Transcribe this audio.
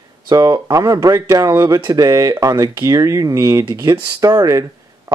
So I'm going to break down a little bit today on the gear you need to get started.